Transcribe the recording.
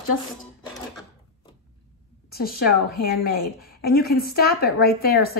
Just to show handmade. And you can stop it right there so